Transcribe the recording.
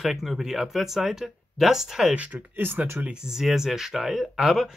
Strecken über die Abwärtsseite. Das Teilstück ist natürlich sehr, sehr steil, aber